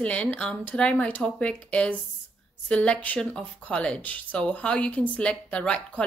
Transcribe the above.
Today my topic is selection of college. So how you can select the right college.